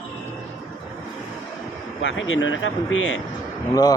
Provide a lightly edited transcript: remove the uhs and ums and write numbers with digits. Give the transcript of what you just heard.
ฝากให้เด่นหน่อยนะครับคุณพี่ เหรอ